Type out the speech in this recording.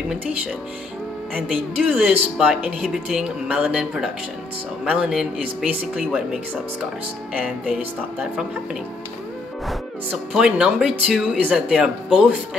Pigmentation. And they do this by inhibiting melanin production. So melanin is basically what makes up scars, and they stop that from happening. So point number two is that they are both